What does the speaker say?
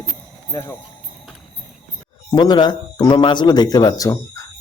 বন্ধুরা, তোমরা মাছগুলো দেখতে পাচ্ছ।